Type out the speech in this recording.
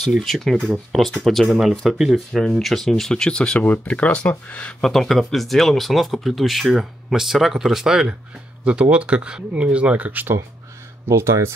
Сливчик мы такой просто по диагонали втопили, ничего с ним не случится, все будет прекрасно. Потом, когда сделаем установку, предыдущие мастера, которые ставили, вот это вот как, ну не знаю, как что, болтается.